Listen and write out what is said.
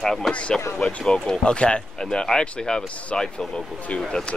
Have my separate wedge vocal. Okay. And that I actually have a side fill vocal too. That's